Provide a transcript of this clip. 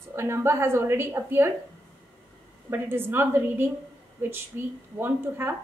So a number has already appeared, but it is not the reading which we want to have.